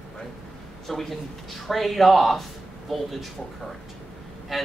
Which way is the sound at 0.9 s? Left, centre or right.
Centre.